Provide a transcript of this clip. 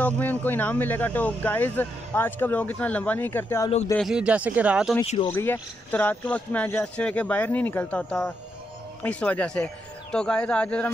Vlog में उनको इनाम मिलेगा। तो गाइज़ आज का व्लॉग इतना लंबा नहीं करते, आप लोग देख लीजिए जैसे कि रात होनी शुरू हो गई है, तो रात के वक्त मैं जैसे कि बाहर नहीं निकलता होता इस वजह से। तो गाइज़ आज ज़रा।